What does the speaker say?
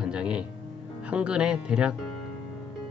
간장에 한 근에 대략.